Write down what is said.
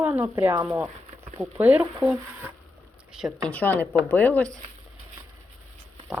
Прямо в пупирку, щоб нічого не побилось. Так.